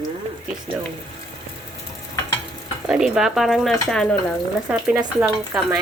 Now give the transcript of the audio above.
Cheese dog. O, diba? Parang nasa ano lang, nasa Pinas lang kami.